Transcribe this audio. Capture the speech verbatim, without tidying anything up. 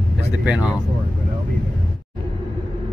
It's depend on. Four, but I'll be there.